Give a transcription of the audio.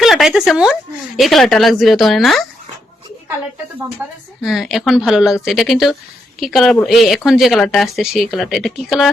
কালারটা আইতেছে মন, এই কালারটা লাগছিল তো না? কালারটা তো বাম্পার আছে। হ্যাঁ, এখন ভালো লাগছে। এটা কিন্তু কি কালার বল, এই এখন যে কালারটা আসছে সেই কালারটা। এটা কি কালার?